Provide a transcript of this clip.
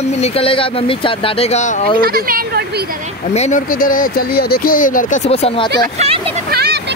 Mummy निकलेगा, mummy डांटेगा। और main road भी इधर है, मेन रोड किधर है। चलिए देखिए ये लड़का सुबह सनवाता है।